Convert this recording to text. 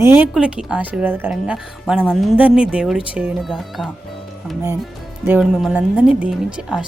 అనేకులకి ఆశీర్వాదకరంగా మనం అందరినీ దేవుడు చేయునుగాక. ఆమేన్. దేవుడు మిమ్మల్ని అందరినీ దీవించి.